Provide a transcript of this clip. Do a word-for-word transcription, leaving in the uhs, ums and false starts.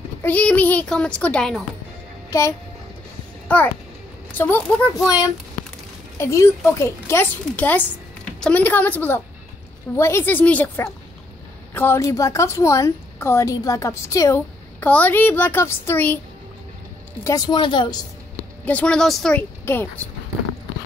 Or you give me hate comments, go die in a hole. Okay? Alright. So what, what we're playing, if you, okay, guess, guess, tell me in the comments below. What is this music from? Call of Duty Black Ops one, Call of Duty Black Ops two, Call of Duty Black Ops three. Guess one of those. Guess one of those three games.